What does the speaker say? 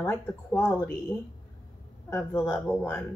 I like the quality of the level 1.